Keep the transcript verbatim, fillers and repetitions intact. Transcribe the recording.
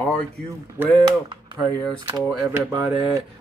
Are you well? Prayers for everybody.